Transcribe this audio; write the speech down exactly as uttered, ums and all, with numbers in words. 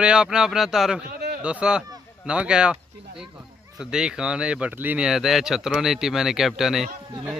अपना अपना तारुफ दोस्ता ना क्या सदीक खान। ये बटली नहीं आया था, छतरों ने टीम ने कैप्टन है।